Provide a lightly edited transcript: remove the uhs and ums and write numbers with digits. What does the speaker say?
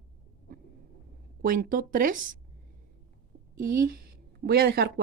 Cuento 3 y voy a dejar 4.